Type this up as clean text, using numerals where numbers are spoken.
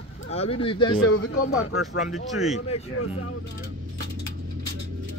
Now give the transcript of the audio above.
All we do if them say we come back. Fresh from the tree.